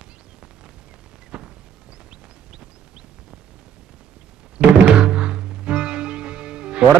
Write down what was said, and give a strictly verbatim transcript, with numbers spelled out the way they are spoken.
ഉടനെ.